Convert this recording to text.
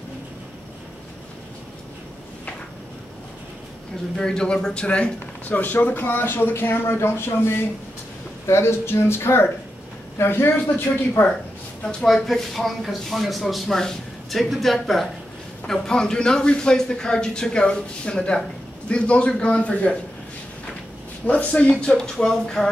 You guys are very deliberate today. So show the class, show the camera, don't show me. That is June's card. Now here's the tricky part. That's why I picked Pung, because Pung is so smart. Take the deck back. Now Pung, do not replace the card you took out in the deck. Those are gone for good. Let's say you took 12 cards.